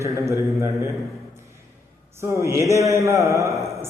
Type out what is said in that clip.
చేయడం జరిగిందండి. సో ఏదేమైనా.